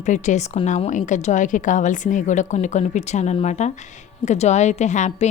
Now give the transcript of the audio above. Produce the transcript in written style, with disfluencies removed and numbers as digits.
Complete చేసుకున్నాము. ఇంకా జాయ్కి కావాల్సినవి కూడా కొన్ని కొనిపించాను అనమాట. ఇంకా జాయ్ అయితే హ్యాపీ.